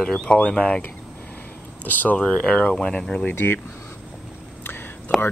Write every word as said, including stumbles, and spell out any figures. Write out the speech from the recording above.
Polymag, the silver arrow went in really deep. The R.